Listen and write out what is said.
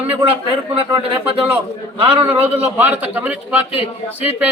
అన్ని కూడా పేర్కొన్నటువంటి నేపథ్యంలో రానున్న రోజుల్లో భారత communist party CPI.